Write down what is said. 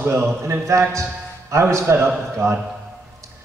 Will, and in fact, I was fed up with God.